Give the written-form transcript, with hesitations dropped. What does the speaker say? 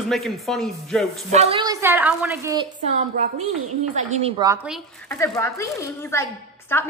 Making funny jokes, but I literally said I want to get some broccolini, and he's like, "You mean broccoli?" I said broccolini. He's like, "Stop